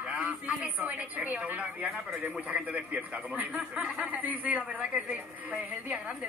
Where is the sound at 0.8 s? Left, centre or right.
Right.